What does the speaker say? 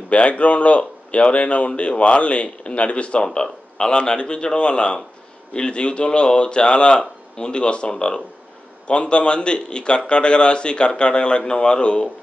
బ్యాక్గ్రౌండ్లో ఎవరైనా ఉండి వాళ్ళని నడిపిస్తూ ఉంటారు. అలా నడిపించడం వల్ల వీళ్ళ జీవితంలో చాలా ముందుకు వస్తూ ఉంటారు. కొంతమంది ఈ కర్కాటక రాశి, కర్కాటక లగ్నం వారు.